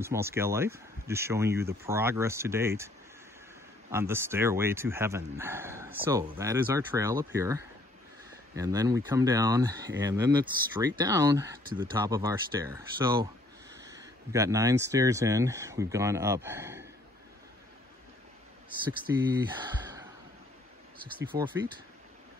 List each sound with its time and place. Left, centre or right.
0.0 s speech: centre
3.9 s speech: centre
19.1 s speech: centre
19.7 s sigh: centre
21.2 s speech: centre